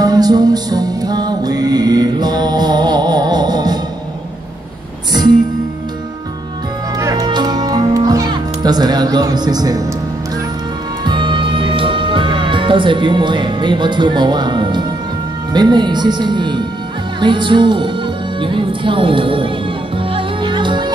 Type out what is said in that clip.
中送他回來。多謝你阿哥，謝謝。多謝表妹，你有冇跳舞啊？妹妹，謝謝你。妹豬有沒有跳舞？